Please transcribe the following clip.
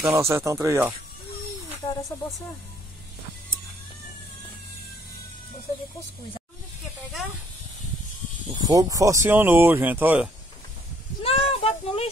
Canal Sertão 3A. Cara, essa bolsa de cuscuz. Onde quer pegar? O fogo funcionou, gente, olha. Não, bota no lixo.